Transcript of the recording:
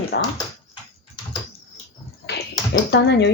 오케이. 일단은 여기.